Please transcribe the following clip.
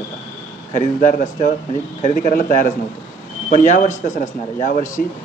होता. खरेदीदार रस्त्यावर म्हणजे खरेदी करायला तयारच नव्हतं. पण यावर्षी तसं नसणार आहे. यावर्षी.